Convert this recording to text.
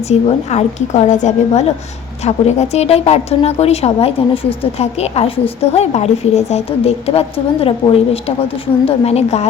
জীবন, আর কি করা যাবে বলো? ঠাকুরের কাছে এটাই প্রার্থনা করি সবাই যেন সুস্থ থাকে আর সুস্থ হয়ে বাড়ি ফিরে যায়। তো দেখতে পাচ্ছ বন্ধুরা পরিবেশটা কত সুন্দর, মানে গাছ।